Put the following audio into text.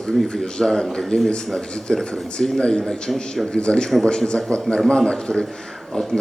Wyjeżdżałem do Niemiec na wizyty referencyjne i najczęściej odwiedzaliśmy właśnie zakład Narmana, który od